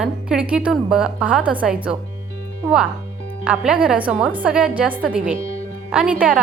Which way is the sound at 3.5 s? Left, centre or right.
Centre.